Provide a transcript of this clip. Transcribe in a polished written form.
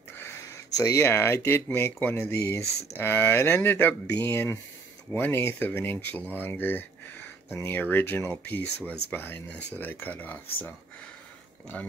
So yeah, I did make one of these. It ended up being 1/8 of an inch longer than the original piece was behind this that I cut off. So I